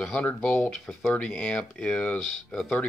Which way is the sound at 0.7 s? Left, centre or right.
Centre.